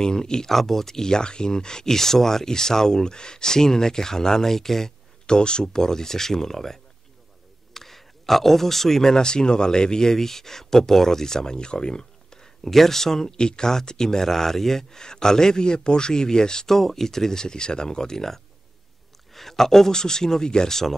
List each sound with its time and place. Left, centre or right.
0.0 s speech: left
0.5 s speech: centre
5.2 s speech: left
5.8 s speech: centre
7.7 s a sound: centre
9.1 s speech: left
12.6 s speech: centre
13.4 s speech: left
16.6 s speech: centre